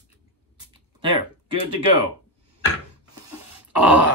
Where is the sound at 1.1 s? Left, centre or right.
Right.